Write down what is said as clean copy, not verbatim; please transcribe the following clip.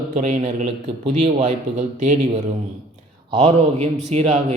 துறையினர்களுக்கு புதிய வாய்ப்புகள் தேடி வரும். ஆரோக்கியம் சீராக.